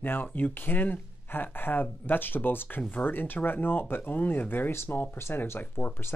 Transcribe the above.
Now, you can have vegetables convert into retinol, but only a very small percentage, like 4%.